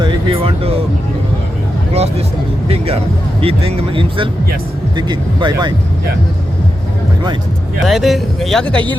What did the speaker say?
If you want to close this finger, he think himself? Yes. Thinking by mind. Yeah. By mind. അതായത് ഇയാൾക്ക് കയ്യിൽ.